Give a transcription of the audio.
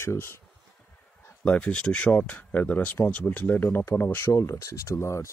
Issues. Life is too short, and the responsibility laid down upon our shoulders is too large.